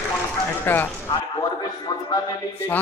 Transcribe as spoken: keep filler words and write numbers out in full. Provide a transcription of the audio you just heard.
একটা।